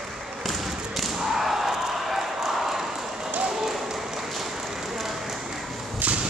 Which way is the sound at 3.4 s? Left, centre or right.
Centre.